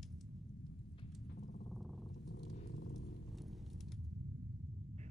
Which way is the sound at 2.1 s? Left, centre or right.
Left.